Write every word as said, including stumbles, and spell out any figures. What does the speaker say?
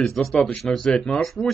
Здесь достаточно взять на аш восемь.